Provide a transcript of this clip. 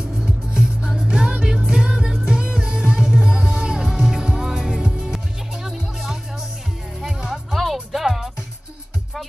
I love you till the day that I die. We should hang out before we all go again. Hang up? Oh, duh.